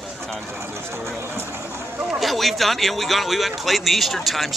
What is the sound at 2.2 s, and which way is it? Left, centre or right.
Speech, centre.